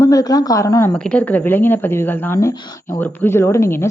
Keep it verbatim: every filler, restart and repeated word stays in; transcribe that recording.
இவங்களுக்கெல்லாம் காரணம் நம்ம கிட்ட இருக்கிற விலங்கின பதிவுகள் தான்னு ஒரு புரிதலோடு நீங்கள் என்ன.